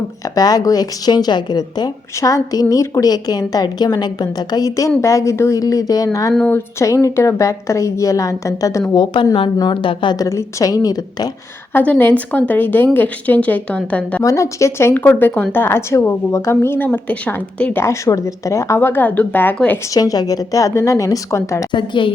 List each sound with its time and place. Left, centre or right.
0.3 s speech: left
2.3 s a woman's voice: left
4.9 s a woman's voice: left
9.0 s a woman's voice: left
9.6 s a woman's voice: left
10.2 s a woman's voice: left
11.7 s a woman's voice: left
14.3 s a woman's voice: left
14.9 s a woman's voice: left
17.8 s a woman's voice: left
18.8 s a woman's voice: left
19.9 s a woman's voice: left
21.7 s a woman's voice: left